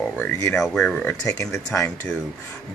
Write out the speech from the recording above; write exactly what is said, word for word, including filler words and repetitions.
Forward. You know, we're taking the time to